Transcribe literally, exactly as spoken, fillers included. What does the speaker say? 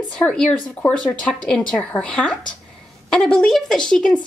Her ears, of course, are tucked into her hat. And I believe that she can